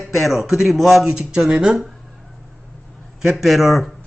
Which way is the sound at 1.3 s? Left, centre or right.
Centre.